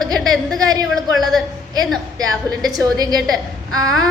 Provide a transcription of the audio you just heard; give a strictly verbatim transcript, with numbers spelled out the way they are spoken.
കൊടുക്കേണ്ട എന്ത് കാര്യം ഇവൾക്കുള്ളത് എന്നും രാഹുലിന്റെ ചോദ്യം കേട്ട് ആ.